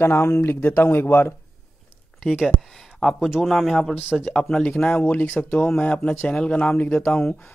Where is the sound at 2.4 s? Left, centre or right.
Centre.